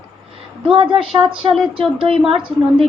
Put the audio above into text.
2007 সালের 14ই মার্চ।